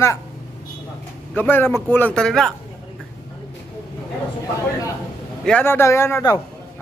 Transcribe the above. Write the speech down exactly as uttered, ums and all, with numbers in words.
Na. Gamay na magkulang tani na. Yan na daw, yan na daw.